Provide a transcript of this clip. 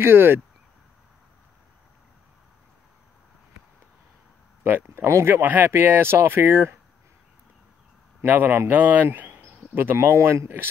Good. But I'm gonna get my happy ass off here now that I'm done with the mowing, etc.